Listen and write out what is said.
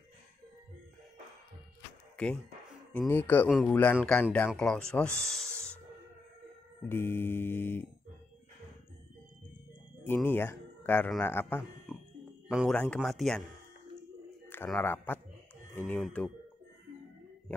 Oke, ini keunggulan kandang close house di ini ya, karena apa? Mengurangi kematian karena rapat. Ini untuk